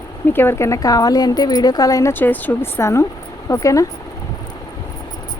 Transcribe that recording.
మీకు ఎవరికైనా కావాలి అంటే వీడియో కాల్ అయినా చేసి చూపిస్తాను, ఓకేనా?